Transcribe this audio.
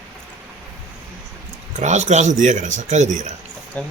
Cross cross తీయకరా, చక్కగా తీయరా.